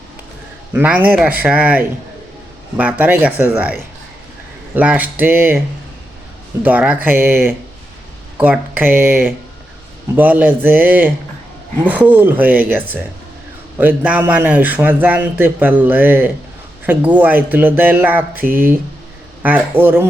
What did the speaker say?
নাঙের আশায় বাতারে কাছে যায়, লাস্টে দরা খায়ে কট খায়ে বলে যে ভুল হয়ে গেছে। ওই দামানে ওই সময় জানতে পারলে সে গোয়ায় তুলে দেয় লাথি, আর ওর।